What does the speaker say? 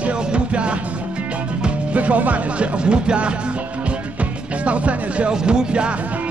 Się ogłupia, wychowanie się ogłupia, kształcenie się ogłupia.